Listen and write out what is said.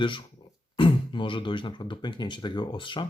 Gdyż może dojść na przykład do pęknięcia takiego ostrza.